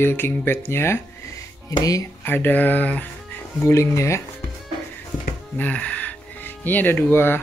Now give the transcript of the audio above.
King bednya. Ini ada gulingnya. Nah, ini ada dua.